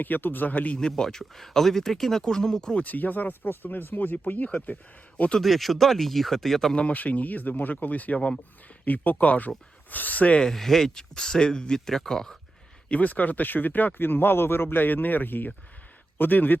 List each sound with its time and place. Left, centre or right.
0.0 s speech: left
0.8 s speech: centre
2.7 s speech: left
5.4 s speech: centre
6.7 s speech: left
10.4 s speech: centre
12.9 s speech: left